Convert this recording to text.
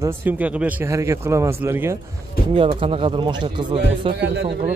Syomka qilib berishga harakat qilaman sizlarga. Kimgadir qanaqadir mashina qiziq bo'lsa, telefon qilib.